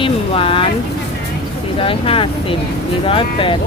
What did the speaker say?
นิ่มหวาน 450 408